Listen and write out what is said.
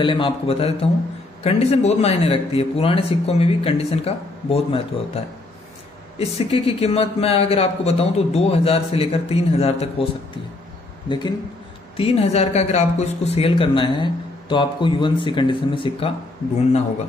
पहले मैं आपको बता देता हूँ, कंडीशन बहुत मायने रखती है। पुराने सिक्कों में भी कंडीशन का बहुत महत्व होता है। इस सिक्के की कीमत मैं अगर आपको बताऊं तो 2000 से लेकर 3000 तक हो सकती है, लेकिन 3000 का अगर आपको इसको सेल करना है तो आपको UNC condition में सिक्का ढूंढना होगा।